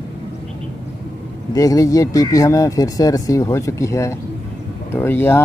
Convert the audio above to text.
देख लीजिए टीपी हमें फिर से रिसीव हो चुकी है। तो यहाँ।